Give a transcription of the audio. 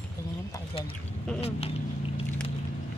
Pengen tak jan.